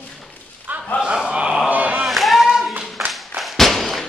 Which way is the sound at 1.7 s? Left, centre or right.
Right.